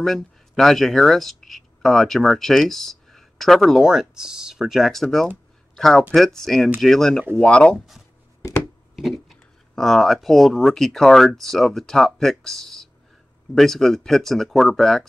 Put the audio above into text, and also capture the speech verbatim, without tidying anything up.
Najee Harris, uh, Ja'Marr Chase, Trevor Lawrence for Jacksonville, Kyle Pitts, and Jaylen Waddle. Uh, I pulled rookie cards of the top picks, basically the Pitts and the quarterbacks.